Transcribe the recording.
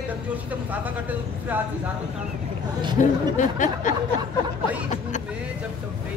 गर्मजोशी से मुसाफा करते तो दूसरे हाथ से इजहार। मई जून में जब।